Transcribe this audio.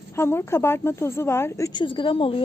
Hamur kabartma tozu var. 300 gram oluyor.